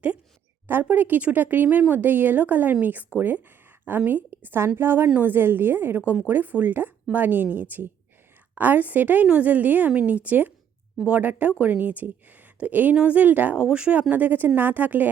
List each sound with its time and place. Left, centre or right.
0.7 s a woman's voice: right
13.6 s speech: right
14.1 s a woman's voice: right